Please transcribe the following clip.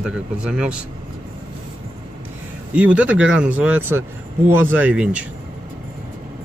Так как подзамерз. И вот эта гора называется Пуазайвенч.